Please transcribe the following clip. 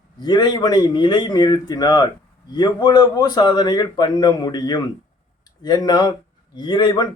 இறைவனை நிலை நிறுத்தினால் எவ்வளவோ சாதனைகள் பண்ண முடியும். ஏன்னா இறைவன்.